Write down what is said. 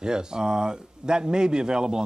Yes. That may be available.